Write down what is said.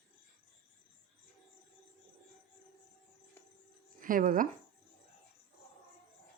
हे बघा.